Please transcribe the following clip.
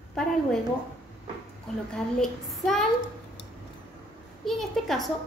Para luego colocarle sal y en este caso